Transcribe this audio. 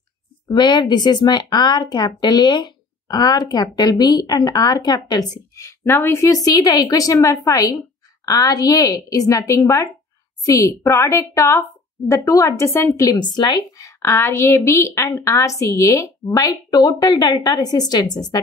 Where this is my R capital A, R capital B and R capital C. Now if you see the equation number 5, RA is nothing but C, product of the two adjacent limbs like RAB and RCA by total delta resistances. That